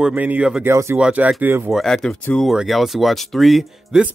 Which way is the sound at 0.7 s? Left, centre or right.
Right.